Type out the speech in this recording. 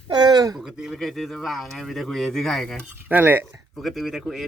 เออ ปกติไม่เคยซื้อเสื้อผ้าไงมีแต่คุยเอซื้อให้ไง นั่นแหละ ปกติมีแต่คุยเอ